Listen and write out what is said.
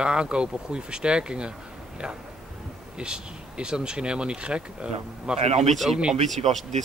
Aankopen, goede versterkingen. Ja, is dat misschien helemaal niet gek. Ja. Maar goed, en ambitie was dit.